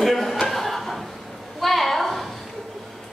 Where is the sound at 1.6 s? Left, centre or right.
Centre.